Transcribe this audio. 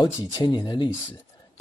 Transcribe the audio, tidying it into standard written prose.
好几千年的历史。